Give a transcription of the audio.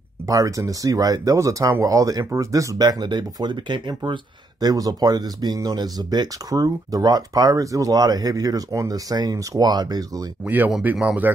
Pirates in the Sea, right? There was a time where all the emperors, this is back in the day before they became emperors, they was a part of this being known as Xebec's crew, the Rock Pirates. It was a lot of heavy hitters on the same squad, basically. Yeah, when Big Mom was